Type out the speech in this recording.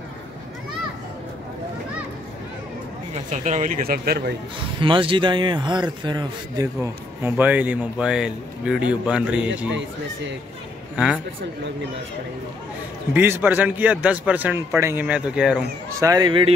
मस्जिद आई है, हर तरफ देखो मोबाइल ही मोबाइल, वीडियो बन रही है जी। इसमें से हाँ? 20% लोग नमाज पढ़ेंगे। 20% की या 10% पढ़ेंगे, मैं तो कह रहा हूँ सारे वीडियो।